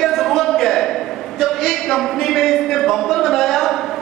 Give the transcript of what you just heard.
जरूरत क्या है? जब एक कंपनी में इसने बम्पर बनाया।